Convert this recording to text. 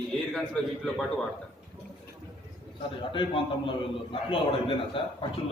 Air గన్స్లో వీటిలో పాటు వాడతారు. సార్, అటవీ ప్రాంతంలో వీళ్ళు నక్కలు కూడా ఇదేనా సార్? పక్షులు.